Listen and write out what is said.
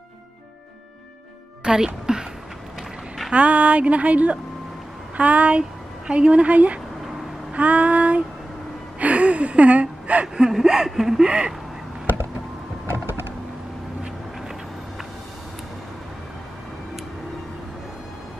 Kari. Hai, gimana hai dulu? Hai. Hai, gimana hai-nya? Hai.